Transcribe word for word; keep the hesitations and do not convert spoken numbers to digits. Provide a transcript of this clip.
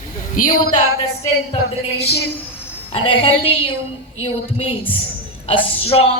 Youth are the strength of the nation, and a healthy youth, youth means a strong.